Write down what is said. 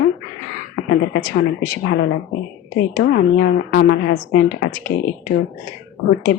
আপনাদের কাছে অনেক বেশি ভালো লাগবে। তো এই তো আমি আর আমার হাজব্যান্ড আজকে একটু ঘুরতে।